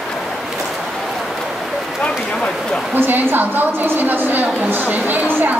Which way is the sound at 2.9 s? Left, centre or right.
Right.